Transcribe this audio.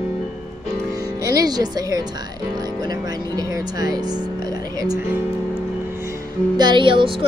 And it's just a hair tie. Like, whenever I need a hair tie, I got a hair tie. Got a yellow scrunchie.